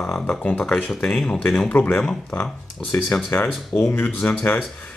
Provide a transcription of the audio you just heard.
Da conta Caixa Tem, não tem nenhum problema, tá? Os R$ 600 ou R$ 1.200.